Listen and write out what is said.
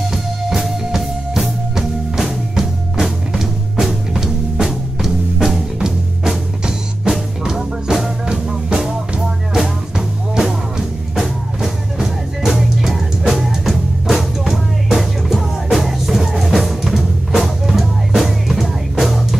The representative from California has the floor.